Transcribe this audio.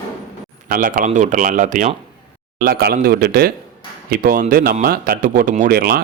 நல்லா கலந்து விட்டுறலாம். எல்லாத்தையும் நல்லா கலந்து விட்டுட்டு இப்போ வந்து நம்ம தட்டு போட்டு மூடிடலாம்.